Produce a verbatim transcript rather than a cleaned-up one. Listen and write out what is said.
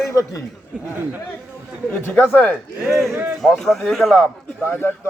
বা কি কি ঠিক আছে? মশলা দিয়ে গেলাম, দায় দায়িত্ব।